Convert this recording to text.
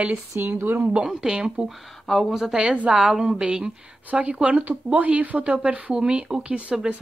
Sim, dura um bom tempo, alguns até exalam bem. Só que quando tu borrifa o teu perfume, o que se sobressai